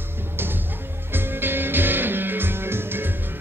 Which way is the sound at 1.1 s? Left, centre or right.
Right.